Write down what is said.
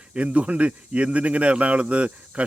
എന്തുകൊണ്ട് എന്തിനിങ്ങനെ എറണാകുളത്ത്?